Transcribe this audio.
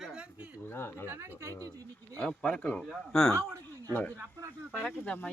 நல்லா இருக்கும். அதான் பறக்கணும். ஆ. இந்தாங்க. பறக்குதாம்மா.